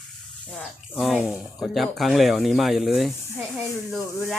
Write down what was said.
อ๋อเขาจับครั้งแล้วนี่มาอยู่เลย ให้ลุนลูลุน